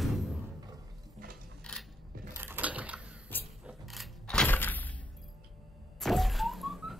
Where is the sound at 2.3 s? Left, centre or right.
Centre.